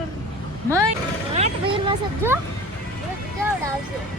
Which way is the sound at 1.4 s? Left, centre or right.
Centre.